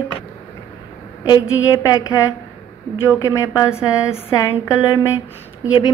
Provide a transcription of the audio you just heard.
एक जी ये पैक है जो कि मेरे पास है सैंड कलर में, ये भी।